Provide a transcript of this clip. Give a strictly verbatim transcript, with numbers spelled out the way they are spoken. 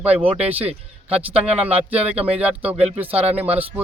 పై ఓటేసి ఖచ్చితంగా నన్ను అత్యధిక మెజార్టీతో గెలిపిస్తారని మనస్ఫూర్తి.